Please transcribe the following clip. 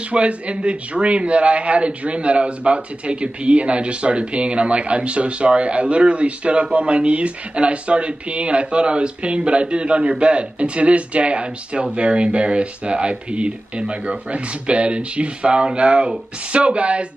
Was in the dream that I had a dream that I was about to take a pee and I just started peeing, and I'm like, I'm so sorry. I literally stood up on my knees and I started peeing and I thought I was peeing, but I did it on your bed. And to this day, I'm still very embarrassed that I peed in my girlfriend's bed and she found out. So guys,